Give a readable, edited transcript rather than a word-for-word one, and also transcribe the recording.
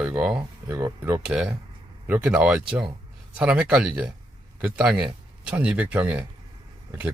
이거 이렇게 나와 있죠. 사람 헷갈리게 그 땅에 1200평에 이렇게.